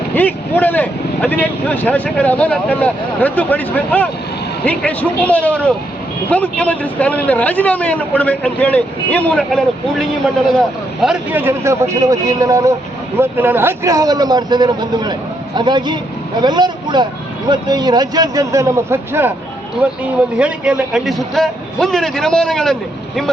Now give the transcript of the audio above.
ಈ ಕೂಡಲೇ 18 ಶಾಸಕರ ಅಮಾನತನ್ನು ರದ್ದುಪಡಿಸಬೇಕು. ಡಿ.ಕೆ. ಶಿವಕುಮಾರ್ ಅವರು ಉಪಮುಖ್ಯಮಂತ್ರಿ ಸ್ಥಾನದಿಂದ ರಾಜೀನಾಮೆಯನ್ನು ಕೊಡಬೇಕಂತ ಹೇಳಿ ಈ ಮೂಲಕ ನಾನು ಕೂಡ್ಲಿಗಿ ಮಂಡಲದ ಭಾರತೀಯ ಜನತಾ ಪಕ್ಷದ ವತಿಯಿಂದ ನಾನು ಇವತ್ತು ಆಗ್ರಹವನ್ನು ಮಾಡ್ತಿದ್ದೇನೆ ಬಂಧುಗಳೇ. ಹಾಗಾಗಿ ನಾವೆಲ್ಲರೂ ಕೂಡ ಇವತ್ತು ಈ ರಾಜ್ಯಾದ್ಯಂತ ನಮ್ಮ ಪಕ್ಷ ಇವತ್ತು ಈ ಒಂದು ಹೇಳಿಕೆಯನ್ನು ಖಂಡಿಸುತ್ತಾ ಮುಂದಿನ ದಿನಮಾನಗಳಲ್ಲಿ ನಿಮ್ಮ.